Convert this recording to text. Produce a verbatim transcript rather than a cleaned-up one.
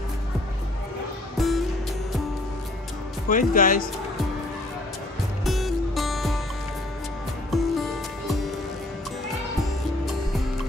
Wait, guys.